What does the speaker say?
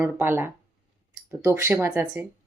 পালা। তো তোপসে মাছ আছে।